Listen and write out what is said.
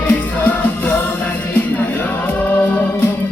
떠나지 마요.